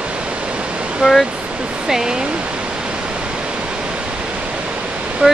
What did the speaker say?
Birds the same.